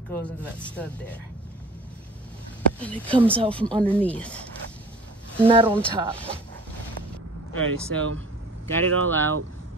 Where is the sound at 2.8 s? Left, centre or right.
Centre.